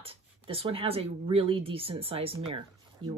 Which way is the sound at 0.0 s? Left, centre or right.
Centre.